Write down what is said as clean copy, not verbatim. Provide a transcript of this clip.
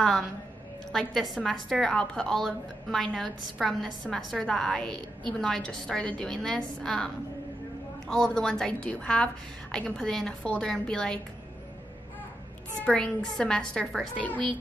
Like this semester, I'll put all of my notes from this semester that I, even though I just started doing this, all of the ones I do have, I can put it in a folder and be like, spring semester first 8 weeks.